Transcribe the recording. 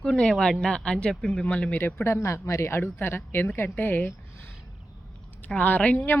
కునేవాడినా అని చెప్పి మిమ్మల్ని మీరు ఎప్పుడన్నా మరి అడుగుతారా? ఎందుకంటే ఆ అరణ్యం.